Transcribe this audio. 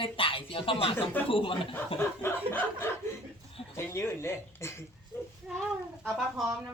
ตายเสียเข้ามาคำพูมา เป็นยืนเด้ เอาผักหอมนะ